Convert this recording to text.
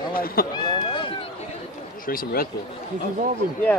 Drink some Red Bull. Yeah.